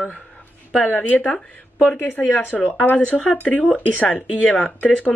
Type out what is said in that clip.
la dieta, porque esta lleva solo habas de soja, trigo y sal. Y lleva 3